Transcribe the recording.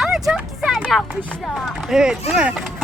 Ama çok güzel yapmışlar. Evet, değil mi?